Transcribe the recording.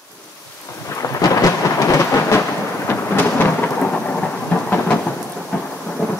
(no speech)